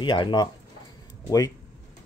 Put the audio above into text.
Ib yam li no, ua ib